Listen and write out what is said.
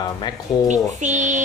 แมคโคร บิ๊กซี